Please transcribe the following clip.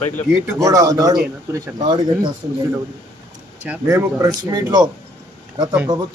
Gate కూడా ఆనాడు తాడు కట్టేస్తుంది. మేము ప్రెస్ మీట్లో గత ప్రభుత్వం.